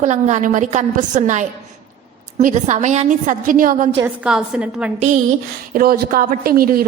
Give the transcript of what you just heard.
అనుకూలంగానే మరి కనిపిస్తున్నాయి. మీరు సమయాన్ని సద్వినియోగం చేసుకోవాల్సినటువంటి రోజు కాబట్టి మీరు ఈ